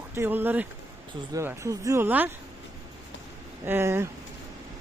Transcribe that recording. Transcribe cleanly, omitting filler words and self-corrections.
Da yolları Tuzluyorlar. Tuzluyorlar.